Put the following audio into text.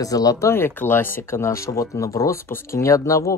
Золотая классика наша, вот она в распуске, ни одного